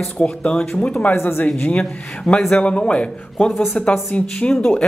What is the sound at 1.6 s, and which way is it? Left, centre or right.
Speech, left.